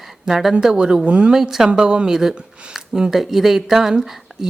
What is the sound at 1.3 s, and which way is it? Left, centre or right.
Speech, centre.